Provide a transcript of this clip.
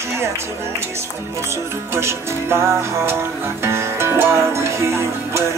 The answer, at least, for most of the questions in my heart, like why are we here and where